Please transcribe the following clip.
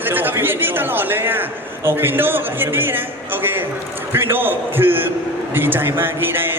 แล้วจะกับพี่เอ็ดดี้ตลอดเลยอ่ะ โอเค พี่วินโดกับพี่เอ็ดดี้นะ โอเค พี่วินโดคือดีใจมากที่ได้